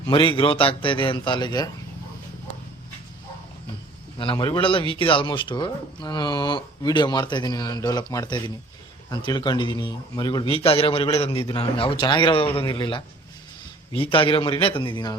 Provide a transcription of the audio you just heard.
ಮರಿ ಗ್ರೋತ್ ಆಗ್ತಾಯಿದೆ ಅಂತ ಅಲ್ಲಿಗೆ. ನನ್ನ ಮರಿಗಳೆಲ್ಲ ವೀಕ್ ಇದೆ ಆಲ್ಮೋಸ್ಟು. ನಾನು ವೀಡಿಯೋ ಮಾಡ್ತಾಯಿದ್ದೀನಿ, ನಾನು ಡೆವಲಪ್ ಮಾಡ್ತಾಯಿದ್ದೀನಿ, ನಾನು ತಿಳ್ಕೊಂಡಿದ್ದೀನಿ. ಮರಿಗಳು ವೀಕ್ ಆಗಿರೋ ಮರಿಗಳೇ ತಂದಿದ್ದು ನಾನು, ಯಾವ ಚೆನ್ನಾಗಿರೋ ತಂದಿರಲಿಲ್ಲ, ವೀಕ್ ಆಗಿರೋ ಮರಿನೇ ತಂದಿದ್ದೀನಿ ನಾನು.